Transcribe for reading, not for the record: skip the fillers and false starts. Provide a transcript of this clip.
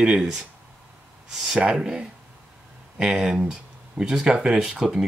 It is Saturday, and we just got finished clipping the